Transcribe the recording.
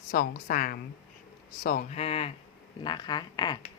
23 25 นะคะอ่ะ